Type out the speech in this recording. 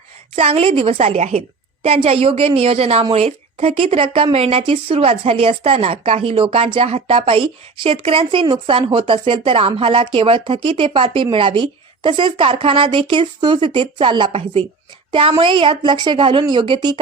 चांगले दिवस आले आहेत. त्यांच्या योग्य नियोजनामुळेच थकीत रक्कम मिळण्याची सुरुवात झाली असताना काही लोकांच्या हट्टापायी शेतकऱ्यांचे नुकसान होत असेल तर आम्हाला केवळ थकीत FRP मिळावी, तसेच कारखाना देखील सुस्थितीत चालला पाहिजे. त्यामुळे यात लक्ष घालून योग्य ती.